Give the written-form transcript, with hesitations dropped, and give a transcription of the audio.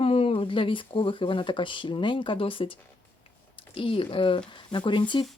Для військових, і вона така щільненька досить. І на корінці.